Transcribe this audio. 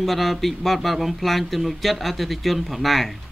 ពីបទបំផ្លាញទំនុកចិត្តអតិថិជនផងដែរ។